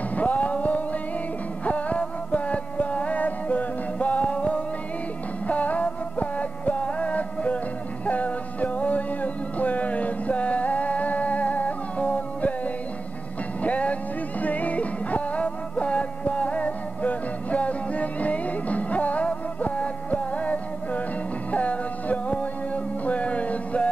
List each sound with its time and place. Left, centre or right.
0.1 s a sound: left
1.6 s music: left
13.6 s music: left